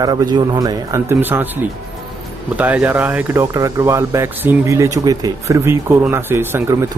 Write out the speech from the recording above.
बजे उन्होंने अंतिम सांस ली। बताया जा रहा है कि डॉक्टर अग्रवाल वैक्सीन भी ले चुके थे, फिर भी कोरोना से संक्रमित।